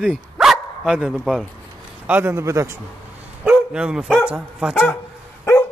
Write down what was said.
Άντε να τον πάρω. Άντε να τον πετάξουμε. Για να δούμε φάτσα, φάτσα.